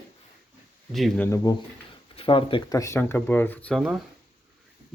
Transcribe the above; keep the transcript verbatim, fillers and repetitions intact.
Dziwne, no bo w czwartek ta ścianka była rzucana.